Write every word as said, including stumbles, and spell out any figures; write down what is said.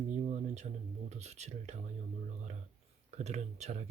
미워하는 자는 모두 수치를 당하여 물러가라. 그들은 자락에.